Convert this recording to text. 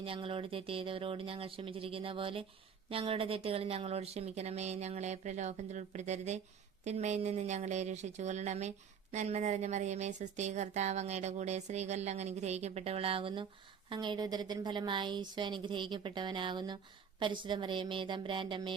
ഞങ്ങളോട് തെറ്റ് ചെയ്തവരോട് ഞങ്ങൾ ക്ഷമിച്ചിരിക്കുന്ന പോലെ ഞങ്ങളുടെ തെറ്റുകൾ ഞങ്ങളോട് ക്ഷമിക്കണമേ. ഞങ്ങളെ പ്രലോഭനത്തിൽ ഉൾപ്പെടുത്തരുതേ, തിന്മയിൽ നിന്ന് ഞങ്ങളെ രക്ഷിച്ചു കൊള്ളണമേ. നന്മ നിറഞ്ഞ മറിയമേ സ്വസ്തി, കർത്താവ് അങ്ങയുടെ കൂടെ സ്ത്രീകളിൽ അങ്ങ് അനുഗ്രഹിക്കപ്പെട്ടവളാകുന്നു. അങ്ങയുടെ ഉദരത്തിൻ ഫലമായി ഈശോ അനുഗ്രഹിക്കപ്പെട്ടവനാകുന്നു. പരിശുദ്ധ മറിയമേ തമ്പുരാന്റെ അമ്മേ,